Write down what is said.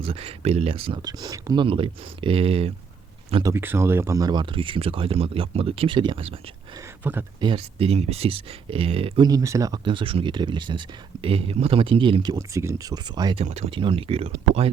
Belirleyen sınavdır. Bundan dolayı yani tabii ki sınavda yapanlar vardır. Hiç kimse kaydırmadı, yapmadı. Kimse diyemez bence. Fakat eğer dediğim gibi siz örneğin mesela aklınıza şunu getirebilirsiniz. Matematiğin diyelim ki 38. sorusu. AYT matematiğini örnek veriyorum. Bu AYT